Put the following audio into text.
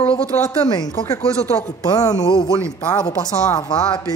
Eu vou trollar também. Qualquer coisa eu troco o pano, eu vou limpar, vou passar uma VAP.